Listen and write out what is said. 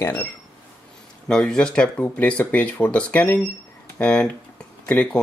Scanner. Now you just have to place a page for the scanning and click on.